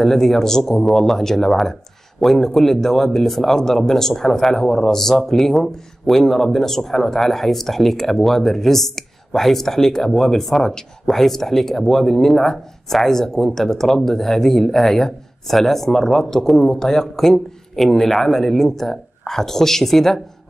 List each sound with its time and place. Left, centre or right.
0.0 s speech: centre